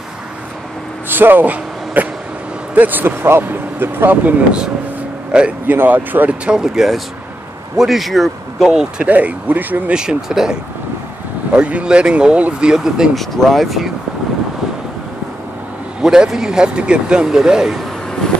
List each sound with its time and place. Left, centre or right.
1.0 s speech: right
5.3 s speech: centre
5.7 s speech: right
6.4 s a man's voice: centre
9.0 s speech: right
9.9 s speech: centre
13.1 s a man's voice: centre
16.0 s speech: centre